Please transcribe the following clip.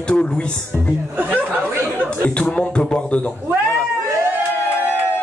Louis. Et tout le monde peut boire dedans. Ouais.